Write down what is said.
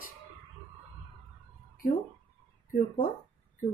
Q, Q को Q.